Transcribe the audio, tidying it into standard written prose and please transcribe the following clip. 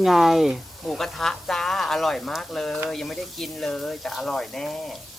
ไง หมูกระทะจ้า อร่อยมากเลย ยังไม่ได้กินเลยแต่อร่อยแน่